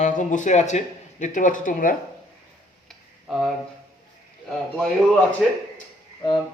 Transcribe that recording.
রকম বসে আছে, দেখতে পাচ্ছ তোমরা। আর তোমার এও আছে।